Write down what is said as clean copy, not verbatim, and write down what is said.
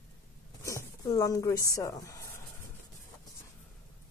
Langrisser.